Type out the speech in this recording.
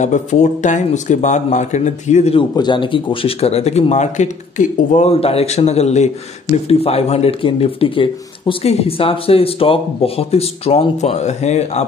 यहाँ पे fourth time उसके बाद मार्केट ने धीरे धीरे ऊपर जाने की कोशिश कर रहा था कि मार्केट की ओवरऑल डायरेक्शन अगर ले निफ्टी 500 के, निफ्टी के, उसके हिसाब से स्टॉक बहुत ही स्ट्रांग है। आप।